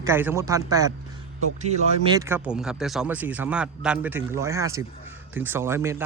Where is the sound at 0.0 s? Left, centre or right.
Centre.